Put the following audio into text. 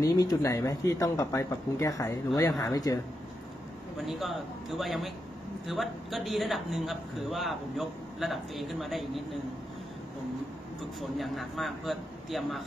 นี้มีจุดไหนไหมที่ต้องกลับไปปรับปรุงแก้ไข หรือว่ายังหาไม่เจอ วันนี้ก็ถือว่ายังไม่ถือว่าก็ดีระดับหนึ่งครับคือว่าผมยกระดับตัวเองขึ้นมาได้อีกนิดนึง ผมฝึกฝนอย่างหนักมากเพื่อเตรียมมา